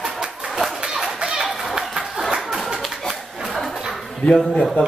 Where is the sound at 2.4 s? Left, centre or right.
Centre.